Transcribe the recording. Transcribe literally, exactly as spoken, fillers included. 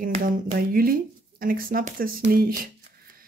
Dan, dan jullie. En ik snap, het is niet.